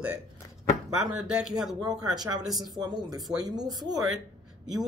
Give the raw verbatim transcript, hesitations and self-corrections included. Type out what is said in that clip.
That. Bottom of the deck, you have the World card, travel distance forward moving. Before you move forward, you